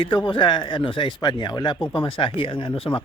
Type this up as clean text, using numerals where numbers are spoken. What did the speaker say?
Dito po sa Espanya, wala pong pamasahe ang sumakay.